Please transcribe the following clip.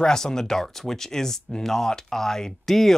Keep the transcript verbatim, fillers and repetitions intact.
Stress on the darts, which is not ideal.